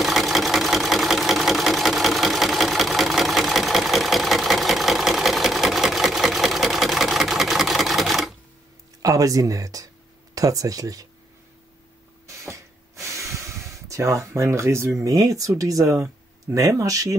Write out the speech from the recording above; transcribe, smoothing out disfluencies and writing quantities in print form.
Aber sie näht. Tatsächlich. Tja, mein Resümee zu dieser Nähmaschine.